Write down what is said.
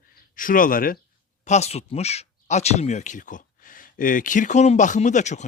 Şuraları pas tutmuş, açılmıyor kirko. Kirkonun bakımı da çok